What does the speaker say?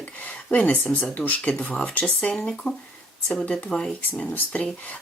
Винесемо за дужки 2 в чисельнику, це буде 2х мінус 3.